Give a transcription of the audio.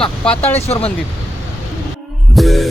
पाताळेश्वर मंदिर.